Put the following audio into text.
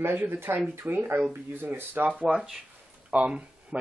Measure the time between, I will be using a stopwatch. My